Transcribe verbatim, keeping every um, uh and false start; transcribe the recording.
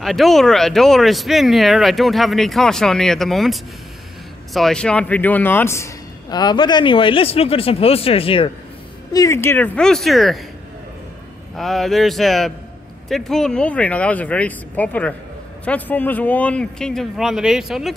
A dollar, a dollar a spin here. I don't have any cash on me at the moment, so I shan't be doing that. Uh, but anyway, let's look at some posters here. You can get a poster. Uh, there's a Deadpool and Wolverine. Oh, that was a very popular. Transformers one, Kingdom of Planet of the Apes. Oh, look.